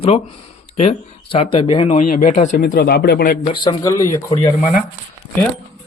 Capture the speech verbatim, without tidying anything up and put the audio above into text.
મિત્રો, કે સાતે બહેનો અહીંયા બેઠા છે મિત્રો. તો આપણે પણ એક દર્શન કરી લઈએ ખોડિયારમાંના કે.